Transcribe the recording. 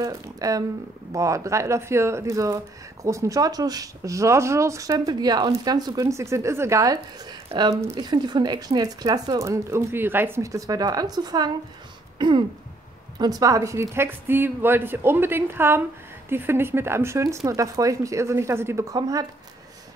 Drei oder vier diese großen Giorgios Stempel, die ja auch nicht ganz so günstig sind, ist egal. Ich finde die von Action jetzt klasse und irgendwie reizt mich das weiter anzufangen. Und zwar habe ich hier die Text, die wollte ich unbedingt haben. Die finde ich mit am schönsten und da freue ich mich irrsinnig, dass sie die bekommen hat.